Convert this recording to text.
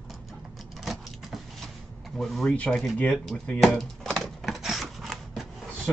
What reach I could get with the.